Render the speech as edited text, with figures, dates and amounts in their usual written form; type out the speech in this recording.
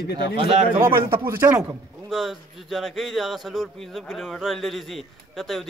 سبا به زه تپوس چا نه وکم؟ مونږ جنکۍ دي، هغه 4-5 کیلومتره لرې ځي، کته یو.